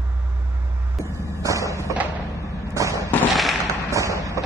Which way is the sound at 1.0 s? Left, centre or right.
Right.